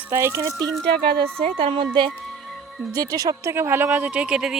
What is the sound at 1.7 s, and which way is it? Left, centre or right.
Speech, right.